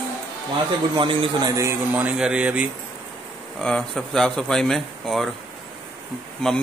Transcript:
वहाँ से good morning नहीं सुनाई देगी, गुड मॉर्निंग कर रही है अभी सब साफ सफाई में। और मम्मी।